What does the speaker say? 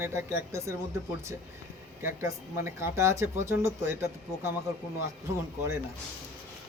এটা ক্যাকটাসের মধ্যে পড়ছে। ক্যাকটাস মানে কাঁটা আছে প্রচণ্ড, তো এটাতে পোকামাকড় কোনো আক্রমণ করে না।